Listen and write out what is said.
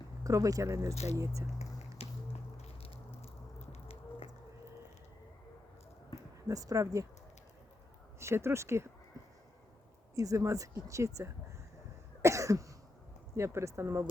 Кровить, але не здається. Насправді, ще трошки і зима закінчиться. Я перестану, мабуть.